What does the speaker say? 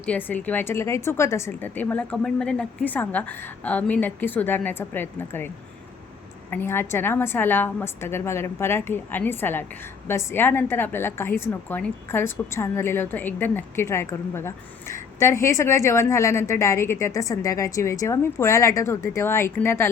असेल किंवा याच्यातलं काही चुकत असेल तर ते मला कमेंटमध्ये नक्की सांगा. मी नक्की सुधारण्याचा प्रयत्न करेन. आणि हा चना मसाला, मस्त गरमागरम पराठे आणि सलाड, बस यानंतर आपल्याला काहीच नको. आणि खरंच खूप छान झालेलं होतं, एकदा नक्की ट्राय करून बघा. तर हे सगळं जेवण झाल्यानंतर डायरेक्ट येते आता संध्याकाळची वेळ. जेव्हा मी पोळ्या लाटत होते तेव्हा ऐकण्यात आलं.